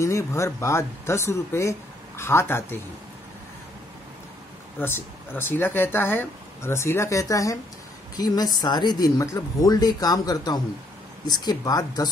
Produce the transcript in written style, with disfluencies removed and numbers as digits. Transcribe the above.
महीने भर बाद 10 रुपये हाथ आते हैं। रसीला कहता है कि मैं सारे दिन, मतलब होल डे काम करता हूँ, इसके बाद 10।